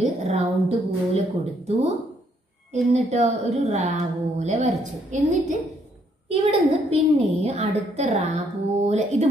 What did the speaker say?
Round പോലെ കൊടുത്തു. എന്നിട്ടോ ഒരു റാ പോലെ വരച്ചു. എന്നിട്ട് ഇവിടുന്ന് പിന്നെയും അടുത്ത റാ പോലെ ഇത്.